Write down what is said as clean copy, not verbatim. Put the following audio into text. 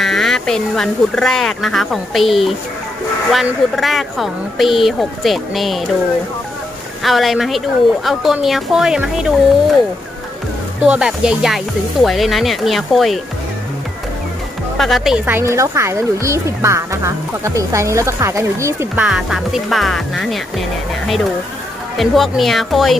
เป็นวันพุธแรกนะคะของปี วันพุธแรกของปี67เน่ดู เอาอะไรมาให้ดู เอาตัวเมียโค้ยมาให้ดู ตัวแบบใหญ่ๆสวยๆเลยนะเนี่ยเมียโค้ย ปกติไซส์นี้เราขายกันอยู่20 บาทนะคะ ปกติไซส์นี้เราจะขายกันอยู่20 บาท30 บาทนะเนี่ยให้ดู เป็นพวกเมียโค้ย